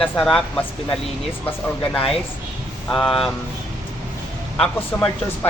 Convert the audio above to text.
Pinasarap, mas pinalinis, mas organized. Ang customer choice pa.